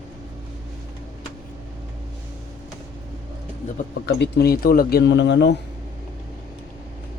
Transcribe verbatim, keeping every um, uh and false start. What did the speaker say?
Dapat pagkabit mo nito, lagyan mo ng ano.